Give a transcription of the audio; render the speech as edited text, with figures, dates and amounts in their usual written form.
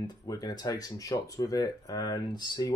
We're going to take some shots with it and see